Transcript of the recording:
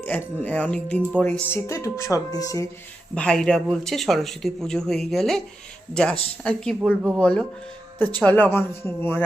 অনেক দিন পর এসেছি তো একটু সব দেশে ভাইরা বলছে সরস্বতী পুজো হয়ে গেলে যাস, আর কি বলবো বলো। তো চলো আমার।